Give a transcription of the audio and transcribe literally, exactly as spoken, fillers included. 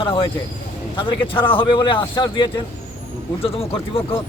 ছাড়া হয়েছে, তাদেরকে ছাড়া হবে বলে আশ্বাস দিয়েছেন ঊর্ধ্বতম কর্তৃপক্ষ।